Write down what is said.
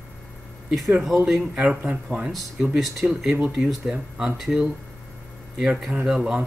If you're holding Aeroplan points, you'll be still able to use them until Air Canada